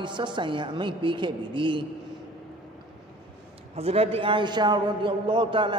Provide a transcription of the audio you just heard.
ဆက်ဆံရန် အမိန့်ပေးခဲ့ပေသည်။ ဟဇရတ်အာအီရှာ ရဒီအလ္လာဟူတာလာ။